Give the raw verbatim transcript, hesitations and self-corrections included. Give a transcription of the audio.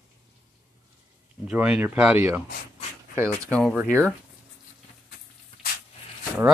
Enjoying your patio. Okay, let's come over here. All right.